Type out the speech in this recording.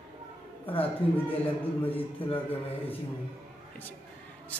प्राथमिक विद्यालय अब्दुल मजीद टोला के मैं HM हूँ।